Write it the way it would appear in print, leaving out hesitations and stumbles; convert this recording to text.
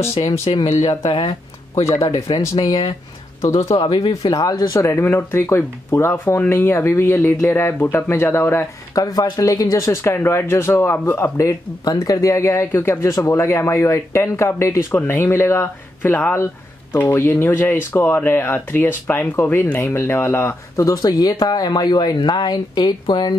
Same same मिल जाता है, कोई ज़्यादा डिफरेंस नहीं है। तो दोस्तों अभी भी फिलहाल जो सो Redmi Note 3 कोई बुरा फ़ोन नहीं है, अभी भी ये लीड ले रहा है, बूटअप में ज़्यादा हो रहा है, काफ़ी फास्ट है। लेकिन जैसे इसका एंड्रॉयड जो सो अब अपडेट बंद कर दिया गया है, क्योंकि अब जो सो बोला गया MIUI 10 का अपडेट इसको नहीं मिलेगा फिलहाल। तो ये न्यूज़ है इसको, और 3S Prime को भी नहीं मिलने वाला। तो दोस्तों ये था MIUI 9 8.